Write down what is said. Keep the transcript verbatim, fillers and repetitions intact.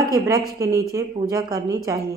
के वृक्ष के नीचे पूजा करनी चाहिए।